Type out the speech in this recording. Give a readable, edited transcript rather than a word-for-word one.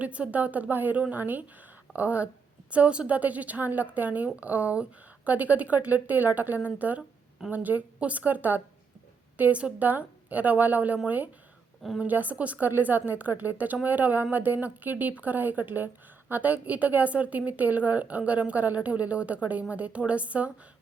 सुद्धा होतात बाहेरून आणि चवसुद्धा त्याची छान लागते. आणि कधी कधी कटलेट तेलात टाकल्यानंतर म्हणजे कुस्करतात, ते सुद्धा रवा लावल्यामुळे म्हणजे असं कुस्करले जात नाहीत कटलेट. त्याच्यामुळे रव्यामध्ये नक्की डीप करा हे कटलेट. आता इथं गॅसवरती मी तेल गरम करायला ठेवलेलं होतं कढईमध्ये. थोडंसं.